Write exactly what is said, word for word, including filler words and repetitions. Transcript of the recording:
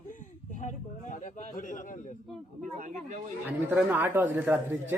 आणि मित्रांनो, आठ वाजलेत रात्रीचे.